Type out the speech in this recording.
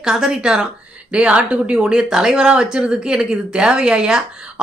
கதறிட்டாராம். டேய் ஆட்டுக்குட்டி, உன்னைய தலைவராக வச்சிருந்ததுக்கு எனக்கு இது தேவையாயா?